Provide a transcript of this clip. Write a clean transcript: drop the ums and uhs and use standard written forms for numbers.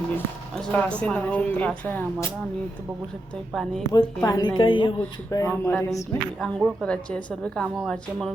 असं कहाँ से नहाऊंगी? पाण्याचा त्रास आहे आम्हाला. आणि इथे बघू शकता, पाणी एक थेंब बहुत पानी का ये नाही आहे. हो चुका है हमारे इसमें. कारण की आंघोळ करायची आहे, सर्व कामं व्हायचे म्हणून.